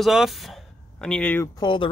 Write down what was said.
Off. I need to pull the